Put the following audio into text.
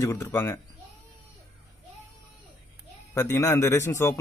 கொடுத்துருப்பாங்க. பார்த்தீங்கன்னா அந்த ரெசிஸ்டன்ஸ் ஓப்பன்.